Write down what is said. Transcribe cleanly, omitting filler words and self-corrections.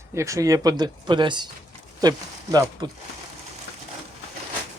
Якщо є по 10. Тип, да, по.